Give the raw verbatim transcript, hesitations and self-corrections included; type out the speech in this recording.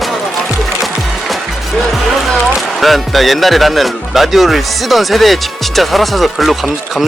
난, 나 옛날에 나는 라디오를 쓰던 세대에 지- 진짜 살았어서 별로 감, 감.